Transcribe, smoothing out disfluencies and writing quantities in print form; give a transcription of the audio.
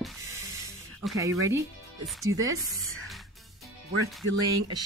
Okay, are you ready? Let's do this. Worth delaying a